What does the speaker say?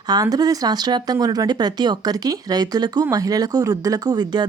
ఆంధ్రప్రదేశ్ రాష్ట్ర వ్యాప్తంగా ఉన్నటువంటి ప్రతి ఒక్కరికి, రైతులకు, మహిళలకు, వృద్ధులకు, విద్యార్థులకు.